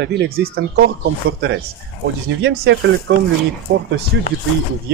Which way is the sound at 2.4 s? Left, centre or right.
Right.